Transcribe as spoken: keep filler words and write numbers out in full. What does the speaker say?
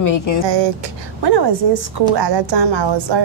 Making. Like when I was in school at that time, I was already.